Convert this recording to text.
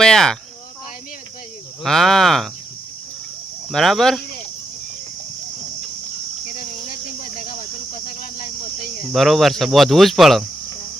ભયા. હા, બરાબર. બરોબર છે, બોધવું જ પડે.